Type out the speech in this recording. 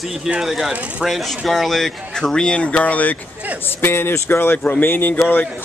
See here, they got French garlic, Korean garlic, Spanish garlic, Romanian garlic,